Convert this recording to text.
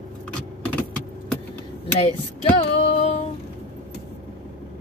Let's go.